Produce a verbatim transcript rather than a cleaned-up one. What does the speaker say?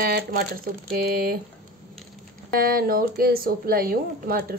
टमाटर सूप के मैं नौर के सूप लाई हूँ टमाटर।